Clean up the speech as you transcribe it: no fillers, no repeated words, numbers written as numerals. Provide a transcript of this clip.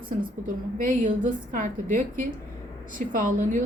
Bu durumu. Ve yıldız kartı diyor ki şifalanıyorsunuz.